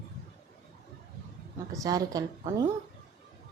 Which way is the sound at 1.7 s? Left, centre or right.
Centre.